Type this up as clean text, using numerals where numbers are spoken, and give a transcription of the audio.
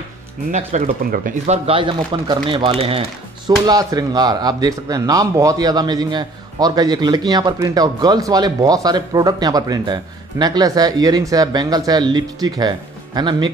Next packet open करते हैं। इस बार गाइस हम ओपन करने वाले हैं 16 श्रृंगार। आप देख सकते हैं नाम बहुत ही ज़्यादा अमेजिंग है। और गाइस एक लड़की यहाँ पर प्रिंट है और गर्ल्स वाले बहुत सारे प्रोडक्ट यहाँ पर प्रिंट है। नेकलेस है, इयरिंग्स है, बैंगल्स है, लिपस्टिक है, है ना।